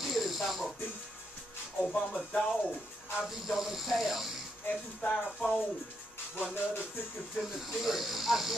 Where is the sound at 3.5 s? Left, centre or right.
Centre.